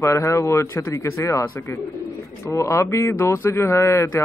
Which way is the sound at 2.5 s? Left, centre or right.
Left.